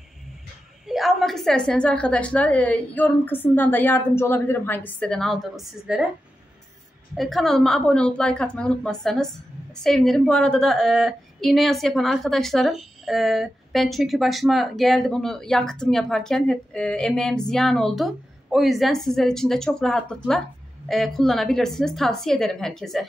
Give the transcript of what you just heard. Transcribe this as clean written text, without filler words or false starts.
Almak isterseniz arkadaşlar yorum kısmından da yardımcı olabilirim hangi siteden aldığımı sizlere. Kanalıma abone olup like atmayı unutmazsanız sevinirim. Bu arada da iğne oyası yapan arkadaşlarım, ben çünkü başıma geldi, bunu yaktım yaparken hep emeğim ziyan oldu. O yüzden sizler için de çok rahatlıkla kullanabilirsiniz. Tavsiye ederim herkese.